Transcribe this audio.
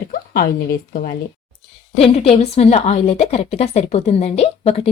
వరకు ఆయిల్ని వేసుకోవాలి. 2 టేబుల్ స్పూన్ల ఆయిల్ అయితే కరెక్ట్గా సరిపోతుందండి. 1